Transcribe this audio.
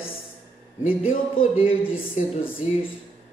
Me dê o poder de seduzir.